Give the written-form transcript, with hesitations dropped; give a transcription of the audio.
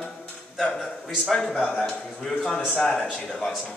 We spoke about that because we were kind of sad actually that like some.